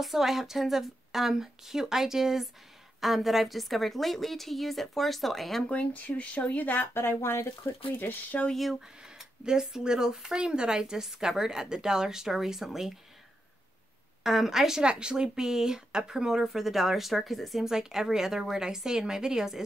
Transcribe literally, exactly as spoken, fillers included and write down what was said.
Also, I have tons of um, cute ideas um, that I've discovered lately to use it for, so I am going to show you that, but I wanted to quickly just show you this little frame that I discovered at the dollar store recently. Um, I should actually be a promoter for the dollar store because it seems like every other word I say in my videos is